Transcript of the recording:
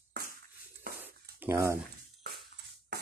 Yan.